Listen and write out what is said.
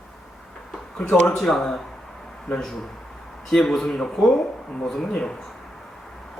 그렇게 어렵지가 않아요. 이런 식으로. 뒤에 모습은 이렇고 앞모습은 이렇고.